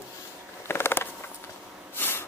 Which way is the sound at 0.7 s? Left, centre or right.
Left.